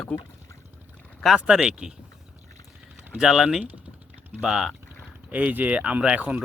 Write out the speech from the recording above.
থাকুক, কাজ তার একই। জ্বালানি বা এই যে আমরা এখন।